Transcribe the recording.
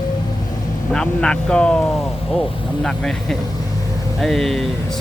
น้ำหนักก็ โอ้ น้ำหนักเนี่ย ไอ้